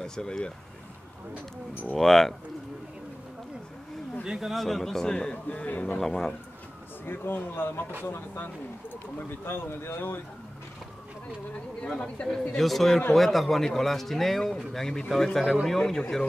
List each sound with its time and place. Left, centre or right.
0.0 s speech: centre
1.9 s speech: centre
4.2 s speech: centre
4.6 s speech: centre
5.1 s a man's voice: centre
5.9 s speech: centre
7.1 s speech: left
11.8 s speech: centre